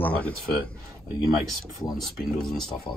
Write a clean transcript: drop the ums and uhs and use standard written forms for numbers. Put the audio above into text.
Like it's for, you make full-on spindles and stuff like